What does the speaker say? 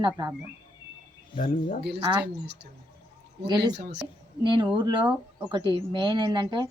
నా ప్రాబ్లం. దాని మీద గెలిస్తే ఏం చేస్తావు? ఊర్లో ఏం సమస్య? నేను ఊర్లో ఒకటి మెయిన్ ఏంటంటే.